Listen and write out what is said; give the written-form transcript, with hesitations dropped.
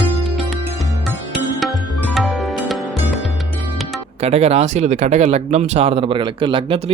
கடக ராசி அல்லது கடக லக்னம் சார்ந்த நபர்களுக்கு லக்னத்திலேயே